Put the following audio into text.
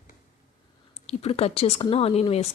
ఇప్పుడు కట్ చేసుకున్న ఆనియన్ వేసుకోవాలి.